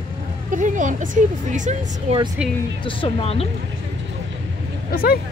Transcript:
But hang on, is he with Eason's or is he just some random? Is he?